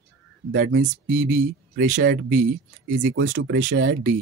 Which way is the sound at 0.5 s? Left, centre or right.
Right.